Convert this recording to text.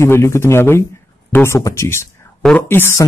Value कितनी आ गई 225। और इस।